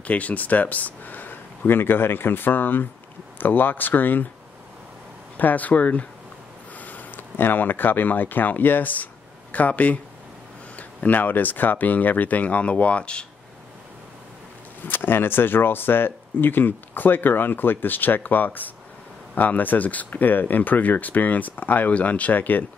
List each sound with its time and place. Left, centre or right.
0.0 s speech: left
5.4 s speech: left
14.9 s speech: left